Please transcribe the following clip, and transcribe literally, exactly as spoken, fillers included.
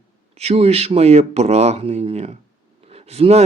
чуєш моє прагнення, знаєш.